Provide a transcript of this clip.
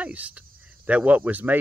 That what was made